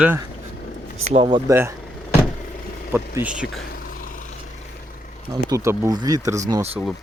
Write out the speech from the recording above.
Слава Д. Подписчик. А тут був вітер, зносило.